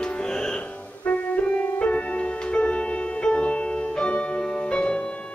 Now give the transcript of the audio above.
Yeah.